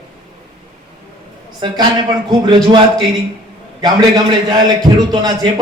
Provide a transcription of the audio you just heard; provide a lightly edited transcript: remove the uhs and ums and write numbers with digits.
સરકારને પણ ખૂબ રજૂઆત કરી, ગામડે ગામડે જાય એટલે ખેડૂતોના જે.